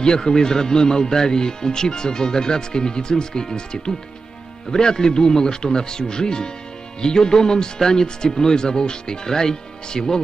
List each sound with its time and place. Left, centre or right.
0.0 s speech: left